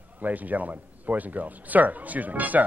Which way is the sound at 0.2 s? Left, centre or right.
Right.